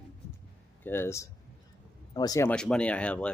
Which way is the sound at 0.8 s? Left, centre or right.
Centre.